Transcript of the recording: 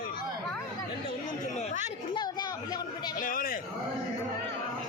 ரெண்டு ஒண்ணும் சொல்லுவேன். வாடி, புள்ள கொண்டு போயிட்டே. அண்ணே, வாண்ணே.